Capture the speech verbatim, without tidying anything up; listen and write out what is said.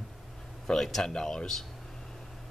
for like ten dollars.